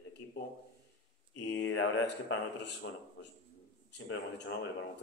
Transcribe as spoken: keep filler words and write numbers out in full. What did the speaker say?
Equipo. Y la verdad es que para nosotros, bueno, pues siempre hemos dicho, ¿no? El baloncesto.